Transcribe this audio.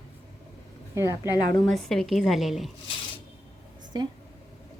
हे आपला लाडू मस्तपैकी झालेला आहे.